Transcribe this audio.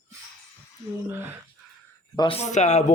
Nossa.